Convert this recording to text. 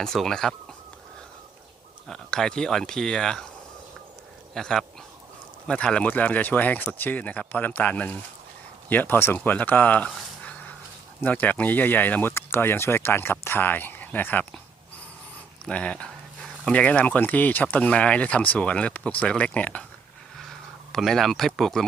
สูงนะครับ ใครที่อ่อนเพลีย นะครับ เมื่อทานละมุดแล้วมันจะช่วยให้สดชื่นนะครับ เพราะน้ำตาลมัน เยอะพอสมควรแล้วก็ นอกจากนี้เยื่อใยละมุดก็ยังช่วยการขับถ่ายนะครับ นะฮะ ผมอยากแนะนำคนที่ชอบต้นไม้หรือทำสวนหรือปลูกสวนเล็กๆเนี่ย ผมแนะนำให้ปลูกละ